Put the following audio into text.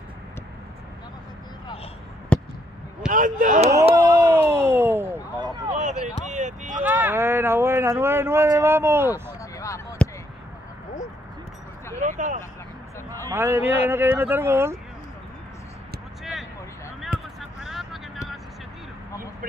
¡Anda! ¡Oh! ¡Madre mía, tío! Buena, buena, 9-9, vamos. Pelota. Madre mía, que no queréis meter gol. Poche, no me hago esa parada para que me hagas ese tiro.